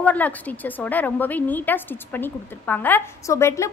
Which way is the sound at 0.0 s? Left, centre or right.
Centre.